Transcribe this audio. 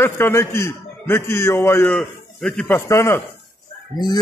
Neki paskanac. Nije.